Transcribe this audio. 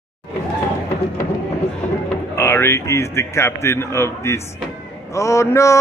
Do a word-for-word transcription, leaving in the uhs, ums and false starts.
Ari is the captain of this. Oh no!